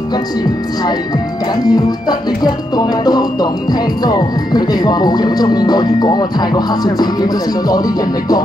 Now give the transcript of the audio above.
今次唔齊唔緊要，得你一個我都懂聽歌。佢哋話冇人會中意我，如果我太過黑，自己都想多啲人嚟講。